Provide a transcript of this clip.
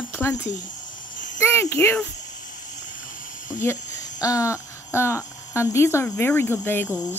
Plenty. Thank you. Yeah, these are very good bagels.